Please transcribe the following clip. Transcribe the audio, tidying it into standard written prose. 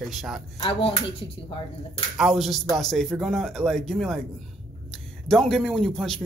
Shot. I won't hit you too hard in the face. I was just about to say, if you're gonna, like, give me, like, don't give me when you punch me.